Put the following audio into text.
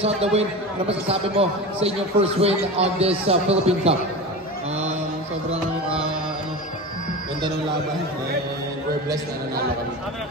On the win. Ano masasabi mo sa inyong first win on this Philippine Cup? Sobrang ganda ng laban and we're blessed na nanalo kami.